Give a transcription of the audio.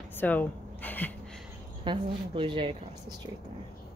So, that's a little blue jay across the street there.